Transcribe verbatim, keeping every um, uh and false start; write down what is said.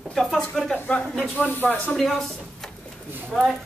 Go fast, gotta go. Right, next one. Right, somebody else. Right.